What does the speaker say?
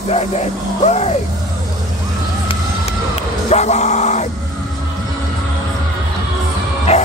End it, please! Come on!